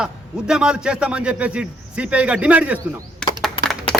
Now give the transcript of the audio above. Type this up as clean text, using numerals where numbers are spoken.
ఉద్యమాలు చేస్తామని చెప్పేసి సిపిఐగా డిమాండ్ చేస్తున్నాం.